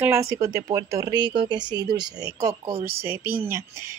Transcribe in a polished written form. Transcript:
Clásicos de Puerto Rico, que sí, dulce de coco, dulce de piña.